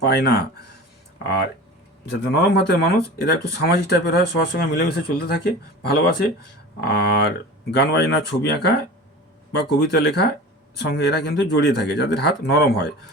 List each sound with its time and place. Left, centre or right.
0.0 s speech: left